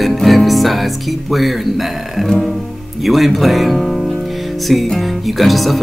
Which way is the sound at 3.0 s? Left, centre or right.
Centre.